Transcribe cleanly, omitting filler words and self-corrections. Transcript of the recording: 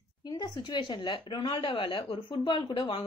இந்த சுச்சுவேஷன்ல ரொனால்டோவால ஒரு ஃபுட்பால் கூட வாங்க.